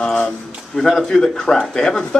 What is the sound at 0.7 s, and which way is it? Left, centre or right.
Speech, centre.